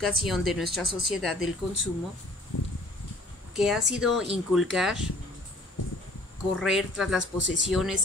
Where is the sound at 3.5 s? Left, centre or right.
Centre.